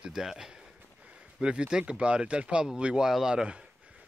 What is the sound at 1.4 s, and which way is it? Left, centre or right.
Speech, centre.